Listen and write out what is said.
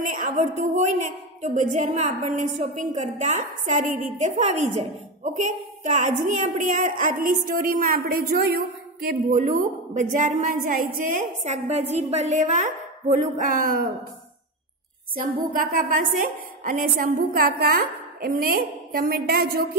આવડતું હોય ને તો બજારમાં આપણને શોપિંગ કરતાં સારી રીતે ફાવી જાય. ઓકે, તો આજની આપણી આ આટલી સ્ટોરીમાં આપણે જોયું કે ભોલું બજારમાં જાય છે શાકભાજી લેવા ભોલું શંભુ કાકા પાસે, અને શંભુ કાકા એમને ટમેટા જોખી.